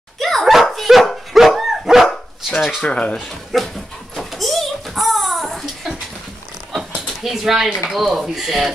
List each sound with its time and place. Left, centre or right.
0.2 s dog: centre
2.8 s speech: left
3.2 s dog: centre
6.7 s speech: centre